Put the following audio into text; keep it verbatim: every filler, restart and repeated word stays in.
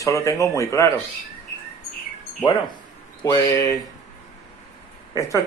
Eso lo tengo muy claro. Bueno, pues esto es.